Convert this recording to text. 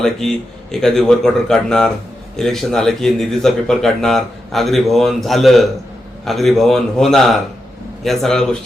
आलं की एखादी वर्क ऑर्डर काढणार, इलेक्शन आलं की निधीचा पेपर काढणार, आगरी भवन झालं, आगरी भवन होणार, या सगळ्या गोष्टी.